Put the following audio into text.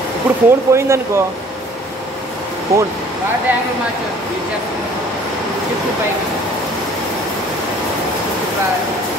ఇప్పుడు phone పోయిందనుకో, phone angle మార్చు, పైకి.